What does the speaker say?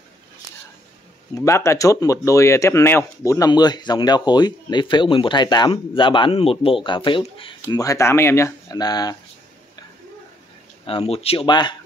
Một bác chốt một đôi tép neo 450 dòng đeo khối, lấy phễu 1128, giá bán một bộ cả phễu 128 anh em nhé, là 1,3 triệu.